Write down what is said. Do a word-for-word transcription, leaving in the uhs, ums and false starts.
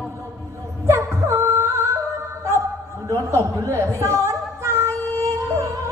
จะขอ ตบ มึงโดนตบอยู่เรื่อยพี่ สอนใจ